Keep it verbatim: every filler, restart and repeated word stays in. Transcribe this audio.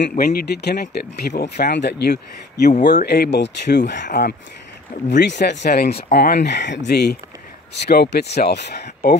When you did connect it, people found that you, you were able to um, reset settings on the scope itself over.